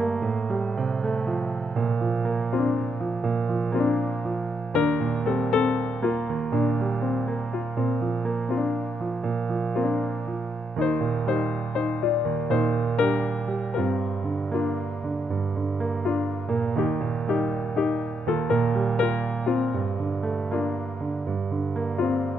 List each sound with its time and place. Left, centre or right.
0.0 s music: centre
9.8 s music: centre
16.1 s music: centre
21.9 s music: centre